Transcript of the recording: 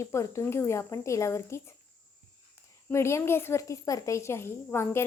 परतून घेऊया आपण तेलावरतीच. मीडियम गॅसवरतीच परतायची आहे. वांग्याला.